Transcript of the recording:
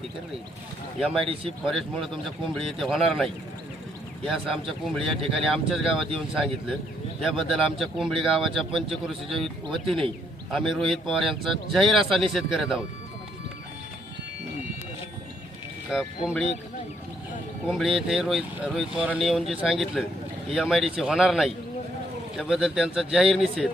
MIDC फॉरेस्टमुळे तुमच्या कोंभळी येथे होणार नाही, यास आमच्या कोंभळी या ठिकाणी आमच्याच गावात येऊन सांगितलं. त्याबद्दल आमच्या कोंभळी गावाच्या पंचक्रोशीच्या वतीने आम्ही रोहित पवार यांचा जाहीर असा निषेध करत आहोत. का कोंभळी कोंभळी येथे रोहित रोहित पवारांनी येऊन जे सांगितलं की MIDC होणार नाही, त्याबद्दल त्यांचा जाहीर निषेध.